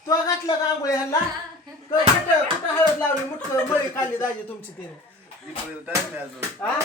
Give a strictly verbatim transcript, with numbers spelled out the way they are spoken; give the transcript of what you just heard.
तो घातलं का आंघोळी ह्यांना? क- कुठं कुठं हळद लावली? मुठक मळी खाल्ली दाजी तुमची तिने. टाइम आहे अजून. हा.